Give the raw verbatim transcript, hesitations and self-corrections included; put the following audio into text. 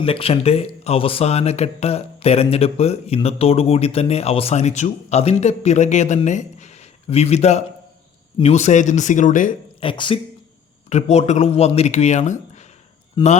ഇലക്ഷന്റെ അവസാനഘട്ട തെരഞ്ഞെടുപ്പ് ഇന്നത്തോടുകൂടി തന്നെ അവസാനിച്ചു. അതിന്റെ പിറകെ തന്നെ വിവിധ ന്യൂസ് ഏജൻസികളുടെ എക്സിറ്റ് റിപ്പോർട്ടുകളും വന്നിരിക്കുകയാണ്.